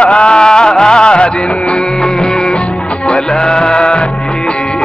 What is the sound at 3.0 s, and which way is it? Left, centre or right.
Music, centre.